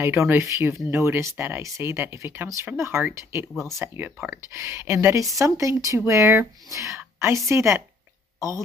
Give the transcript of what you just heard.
I don't know if you've noticed that I say that if it comes from the heart, it will set you apart. And that is something to where I say that all